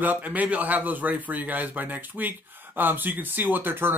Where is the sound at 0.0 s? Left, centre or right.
Right.